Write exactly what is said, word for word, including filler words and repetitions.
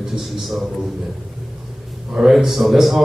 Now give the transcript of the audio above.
To Sri Movement. All right, so let's all.